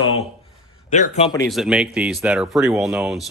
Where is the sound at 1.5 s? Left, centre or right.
Centre.